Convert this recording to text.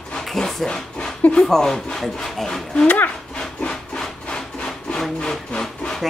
Kiss it, cold potato. Mwah. Wonderful.